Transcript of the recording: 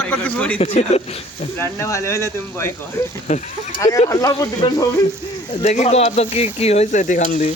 রান্না ভালো হলে তুমি বয়কট। আগে রান্নার উপর ডিপেন্ড হবে। দেখি কত কি কি হয়েছে এখান দিয়ে।